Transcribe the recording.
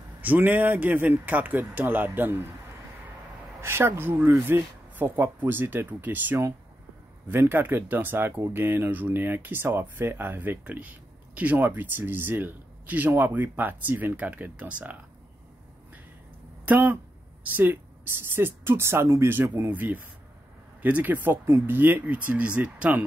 Jounen an gen 24 èdtan ladan l. Chak jou w leve, fòk w ap poze tèt ou kesyon, 24 èdtan sa a ke w genyen nan jounen an, kisa w ap fè avèk li? Kijan w ap itilize l? Kijan w ap repati 24 èdtan sa a? Tan, se tout sa nou bezwen pou nou viv. Sa vle di ke fòk nou byen itilize tan nou.